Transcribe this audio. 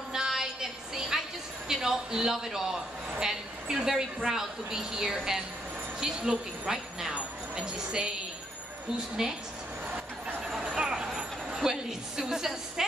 Night and sing. I just love it all and feel very proud to be here. And she's looking right now and she's saying, "Who's next?" Well, it's Susan.